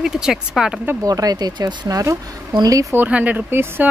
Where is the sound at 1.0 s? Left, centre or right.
Right.